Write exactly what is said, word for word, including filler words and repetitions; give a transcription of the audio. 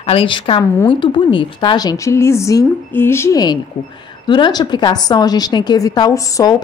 Além de ficar muito bonito, tá, gente? Lisinho e higiênico. Durante a aplicação, a gente tem que evitar o sol.